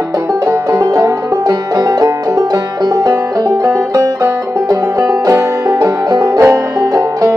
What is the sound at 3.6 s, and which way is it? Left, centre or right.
Music, right.